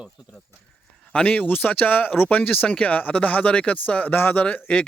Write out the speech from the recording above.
आणि ऊसाच्या रोपांची संख्या आता 10,000 एकच, 10,001.